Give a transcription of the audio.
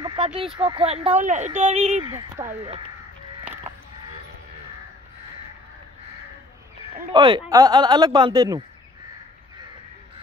कभी इसको खोलता हूँ ना, इधर ही भगता है। ओए, अलग बांध दे नू।